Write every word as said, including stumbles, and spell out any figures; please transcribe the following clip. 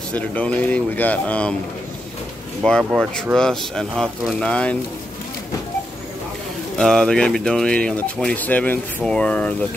Consider donating. We got um, Barbar Trust and Hawthorne nine. Uh, they're gonna be donating on the twenty-seventh for the